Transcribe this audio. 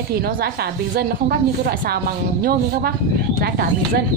Thì nó giá cả bình dân, nó không đắt như cái loại sào bằng nhôm như các bác, giá cả bình dân.